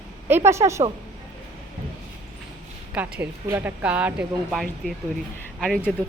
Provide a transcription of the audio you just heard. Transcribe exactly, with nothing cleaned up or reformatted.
এই পাশে আসো। কাঠের, পুরাটা কাঠ এবং বাঁশ দিয়ে তৈরি। আর এই যে।